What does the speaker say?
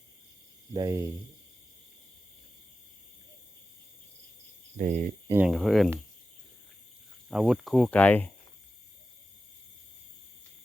ได้อิหยังเขาเอิ้น อาวุธคู่กาย